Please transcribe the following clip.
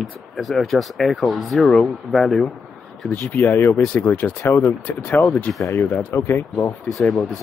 Just echo 0 value to the GPIO. Basically, just tell the GPIO that okay, well, disable.